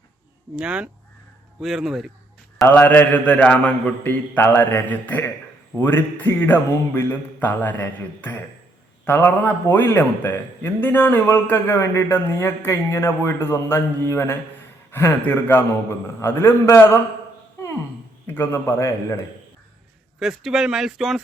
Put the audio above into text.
ഞാൻ ഉയർന്നു വരും. തളരരുത് രാമൻകുട്ടി, തളരരുത്. ഒരുത്തിയുടെ മുമ്പിലും തളരരുത്. തളർന്നാ പോയില്ലേ മുത്തേ? എന്തിനാണ് ഇവൾക്കൊക്കെ വേണ്ടിയിട്ട് നീയൊക്കെ ഇങ്ങനെ പോയിട്ട് സ്വന്തം ജീവനെ തീർക്കാൻ നോക്കുന്നത്? അതിലും ഭേദം എനിക്കൊന്നും പറയാല്ലേ. Festival mile stones.